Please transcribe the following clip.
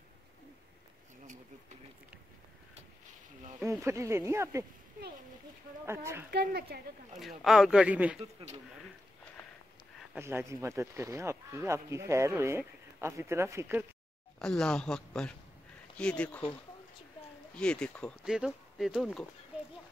मूंगफली लेनी है आपने? नहीं, अच्छा। आओ गाड़ी में। अल्लाह जी मदद करे आपकी, आपकी खैर होए, आप इतना फिक्र। अल्लाह अकबर। ये देखो, ये देखो, दे दो, दे दो उनको।